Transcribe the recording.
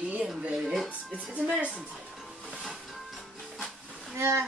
And then it's a medicine type. Yeah.